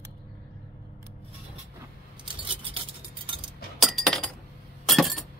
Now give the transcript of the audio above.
(no speech)